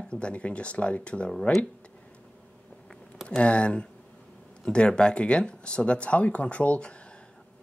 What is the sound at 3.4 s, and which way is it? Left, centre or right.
Speech, left.